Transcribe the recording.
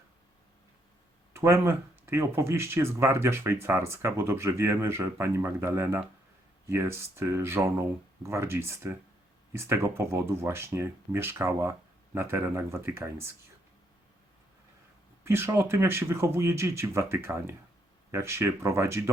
Tłem tej opowieści jest Gwardia Szwajcarska, bo dobrze wiemy, że pani Magdalena jest żoną gwardzisty i z tego powodu właśnie mieszkała na terenach watykańskich. Pisze o tym, jak się wychowuje dzieci w Watykanie, jak się prowadzi